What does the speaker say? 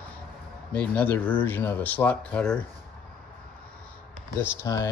Made another version of a slop cutter. This time.